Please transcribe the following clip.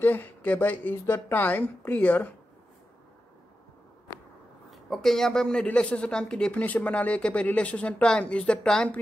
कि भाई is the time period. Okay, यहाँ पे हमने रिलैक्सेशन टाइम की डेफिनेशन बना लिया कि भाई relaxation time is the time.